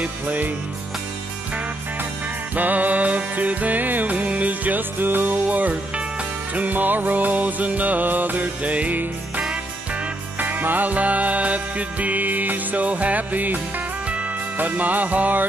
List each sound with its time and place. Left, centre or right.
2.5 s music: right
10.4 s music: right
14.6 s music: right